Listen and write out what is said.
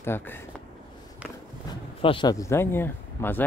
Так, фасад здания, мозаика.